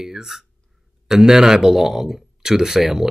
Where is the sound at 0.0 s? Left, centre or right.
Centre.